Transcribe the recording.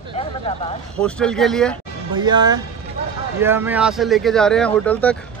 Hostel के लिए। भैया है ये हमें यहाँ से लेके जा रहे हैं होटल तक।